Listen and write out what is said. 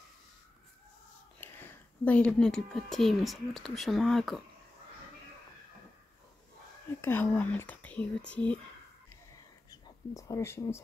ضاي البنات ال pâté ما صورتوش معاكم. هكا هو عملت قهيوتي، نحب نتفرج.